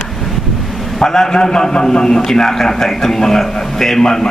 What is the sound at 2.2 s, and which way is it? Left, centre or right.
A man's voice, centre.